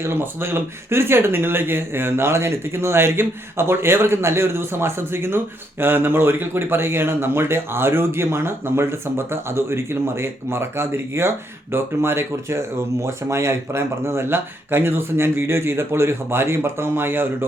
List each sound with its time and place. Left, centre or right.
0.0 s speech: right